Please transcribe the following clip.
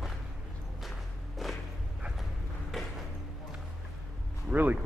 Really cool.